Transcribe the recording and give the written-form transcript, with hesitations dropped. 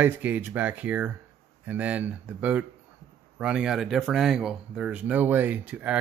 Height gauge back here, and then the boat running at a different angle, there's no way to